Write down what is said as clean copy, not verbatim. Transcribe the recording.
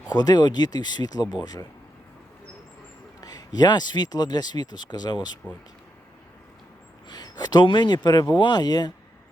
Ходи одітий в світло Боже. Я світло для світу, сказав Господь. Хто в мені перебуває,